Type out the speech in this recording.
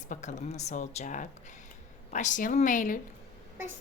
Bakalım nasıl olacak. Başlayalım mı Eylül?